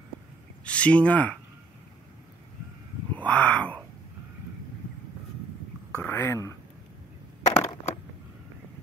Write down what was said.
Singa. Wow. Keren.